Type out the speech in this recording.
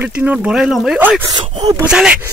পলিথিনত ভৰাই ল'ম। এই ঐ, অ, বজালে।